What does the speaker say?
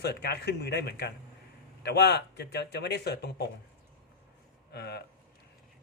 Search การ์ดขึ้นมือได้เหมือนกัน แต่ว่าจะไม่ได้ search ตรงๆ